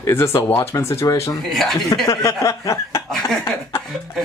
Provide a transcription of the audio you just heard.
Is this a Watchmen situation? Yeah.